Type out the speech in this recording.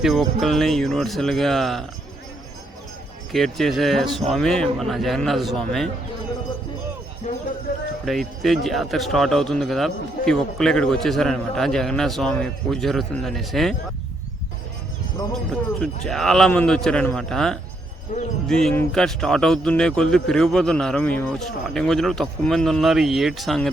ప్రతి ఒక్కరిని యూనివర్సల్గా కేర్ చేసే స్వామి మన జగన్నాథ స్వామి. ఇప్పుడైతే జాతర స్టార్ట్ అవుతుంది కదా, ప్రతి ఒక్కరు ఇక్కడికి వచ్చేసారనమాట. జగన్నాథ స్వామి పూజ జరుగుతుంది అనేసి చూడొచ్చు, చాలా మంది వచ్చారనమాట. ఇది ఇంకా స్టార్ట్ అవుతుండే కొద్ది పెరిగిపోతున్నారు. మేము స్టార్టింగ్ వచ్చినప్పుడు తక్కువ మంది ఉన్నారు. ఏటి సంగతి.